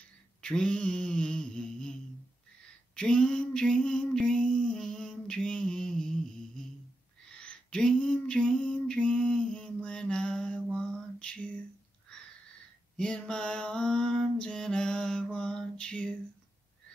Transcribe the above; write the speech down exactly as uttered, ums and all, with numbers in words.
Dream, dream, dream, dream, dream, dream, dream, dream when I want you in my arms, and I want you.